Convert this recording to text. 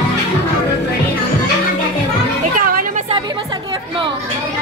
Ikaw, ano masabi mo sa gift mo?